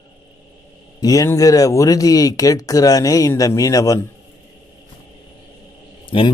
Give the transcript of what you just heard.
என்கிற உறுதியை கேட்கிறானே இந்த மீனவன்.